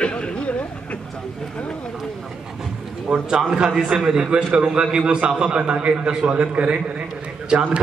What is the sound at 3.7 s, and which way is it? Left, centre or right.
A man's voice, centre.